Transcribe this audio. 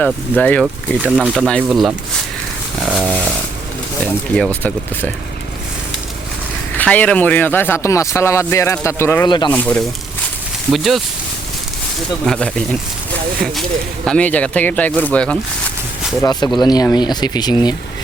যাই হোক, এটার নামটা নাই বললাম। কি অবস্থা করতেছে হাইরে মরি না, তাই সাতো মাছ ফেলা বাদ দিয়ে তা তোরা হলে টানাম পড়বে, বুঝছস? আমি এই জায়গা থেকে ট্রাই করবো এখন। ওরা আছে গুলো নিয়ে, আমি আছি ফিশিং নিয়ে।